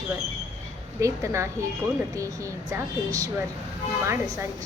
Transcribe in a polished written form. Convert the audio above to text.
देत नाही कोणतीही जात ईश्वर. माणसांची.